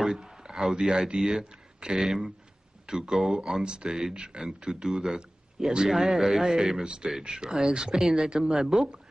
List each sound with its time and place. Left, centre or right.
0.0 s speech: centre
6.8 s speech: right
7.1 s speech: centre